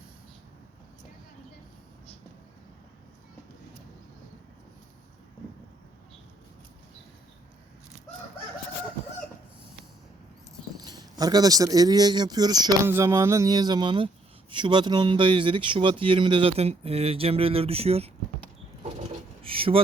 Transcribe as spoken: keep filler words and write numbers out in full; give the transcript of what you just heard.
Arkadaşlar eriye yapıyoruz. Şu an zamanı, niye zamanı? Şubat'ın onundayız dedik. Şubat yirmide zaten e, cemreler düşüyor. Şubat